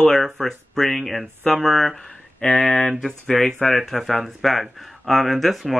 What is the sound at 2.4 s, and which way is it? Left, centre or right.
Speech, left.